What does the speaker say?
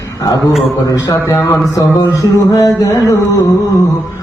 আবু বকরের সাথে আমার সফর শুরু হয়ে গেল।